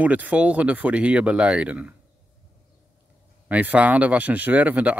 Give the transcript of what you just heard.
Moet het volgende voor de Heer belijden. Mijn vader was een zwervende